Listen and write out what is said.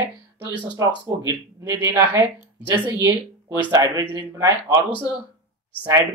तो इस स्टॉक्स को गिरने देना है। जैसे ये कोई साइडवेज रेंज बनाए और उस साइड।